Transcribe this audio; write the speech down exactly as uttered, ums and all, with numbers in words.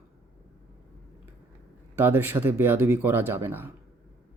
তাদের সাথে বেয়াদবি করা যাবে না।